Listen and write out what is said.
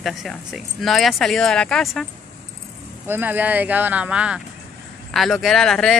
Sí. No había salido de la casa. Hoy me había dedicado nada más a lo que era las redes.